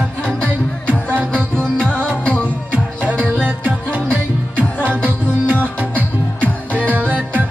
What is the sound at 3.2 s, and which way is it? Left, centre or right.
Music, right.